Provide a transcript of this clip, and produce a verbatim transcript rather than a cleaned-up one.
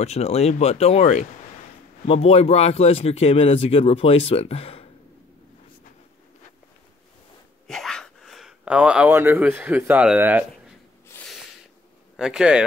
Unfortunately, but don't worry. My boy Brock Lesnar came in as a good replacement. Yeah. I, I wonder who, who thought of that. Okay.